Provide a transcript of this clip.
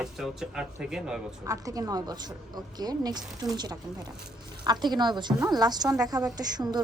সাইজটা হচ্ছে 8 থেকে 9 বছর। 8 থেকে 9 বছর। ওকে, নেক্সট একটু নিচে রাখেন ভাইটা। 8 থেকে 9 বছর না? লাস্ট ওয়ান দেখাবো একটা সুন্দর।